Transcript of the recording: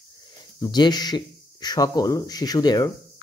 যে সকল শিশুদের।